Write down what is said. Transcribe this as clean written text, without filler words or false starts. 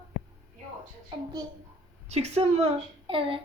Hadi. Çıksın mı? Evet.